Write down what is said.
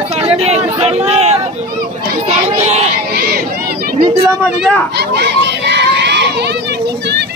रीतीला मध्ये घ्या.